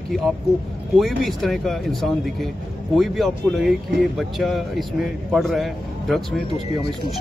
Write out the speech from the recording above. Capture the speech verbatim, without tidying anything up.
कि आपको कोई भी इस तरह का इंसान दिखे, कोई भी आपको लगे कि ये बच्चा इसमें पढ़ रहा है ड्रग्स में, तो उसकी हमें सूचना।